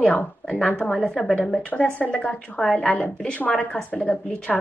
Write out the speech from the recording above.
ያው እናንተ ማለት ነው በደንብ መጫወት ያስፈልጋችኋል። አለ bleach ማድረግ ካስፈለገ bleach።